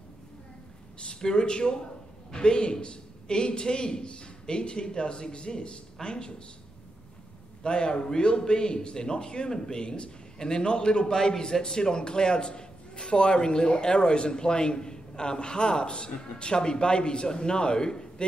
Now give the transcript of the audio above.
Spiritual beings. ETs. ET does exist. Angels. They are real beings. They're not human beings, and they're not little babies that sit on clouds firing little arrows and playing harps, chubby babies. No,